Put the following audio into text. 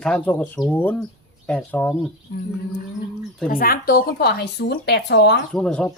สามตัวก็082 ตัวนี้ ถ้าสามตัวคุณพ่อให้082 082